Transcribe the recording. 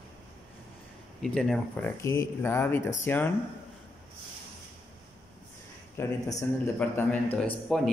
Y tenemos por aquí la habitación. La orientación del departamento es poniente.